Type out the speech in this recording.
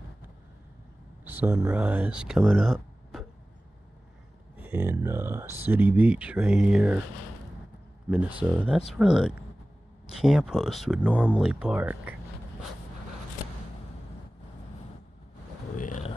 Sunrise coming up in City Beach, Rainier, Minnesota. That's where the camp host would normally park. Oh yeah.